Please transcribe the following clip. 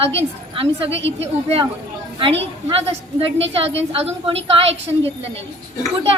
Against आम्ही सगळे इथे उभे आहोत आणि ह्या घटनेच्या अगेन्स्ट अजून कोणी का ॲक्शन घेतलं नाही? कुठे?